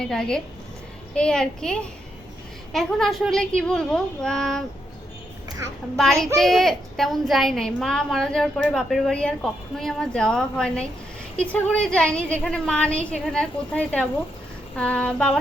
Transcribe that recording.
আগে, এই আর কি। এখন আসলে কি বলবো, বাড়িতে তেমন যাই নাই। মা মারা যাওয়ার পরে বাপের বাড়ি আর কখনোই আমার যাওয়া হয় নাই, ইচ্ছা করে যাইনি। যেখানে মা নেই সেখানে আর কোথায় যাব। বাবা।